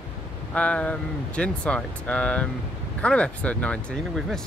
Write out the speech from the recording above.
Jinsight, kind of episode 19, and we've missed